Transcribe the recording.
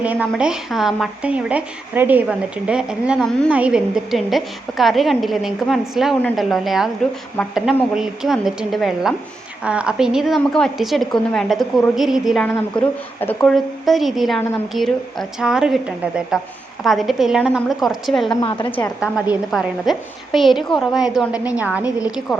നമ്മുടെ മട്ടൻ ഇവിടെ റെഡി ആയി വന്നിട്ടുണ്ട്. എല്ലാം നന്നായി വെന്തിട്ടുണ്ട്. അപ്പോൾ കറി കണ്ടില്ലേ, നിങ്ങൾക്ക് മനസ്സിലാവുന്നുണ്ടല്ലോ അല്ലേ? ആ ഒരു മട്ടന്റെ മുകളിലേക്ക് വന്നിട്ടുണ്ട് വെള്ളം. അപ്പോൾ ഇനി ഇത് നമുക്ക് വറ്റിച്ചെടുക്കൊന്നും വേണ്ട. ഇത് കുറുകിയ രീതിയിലാണ് നമുക്കൊരു അത് കൊഴുത്ത രീതിയിലാണ് നമുക്ക് ഈ ഒരു ചാറ് കിട്ടേണ്ടത് കേട്ടോ. അപ്പോൾ അതിന്റെ പേരിലാണ് നമ്മൾ കുറച്ച് വെള്ളം മാത്രം ചേർത്താൽ മതി എന്ന് പറയണത്. അപ്പോൾ എരി കുറവായതുകൊണ്ട് തന്നെ ഞാനിതിലേക്ക്.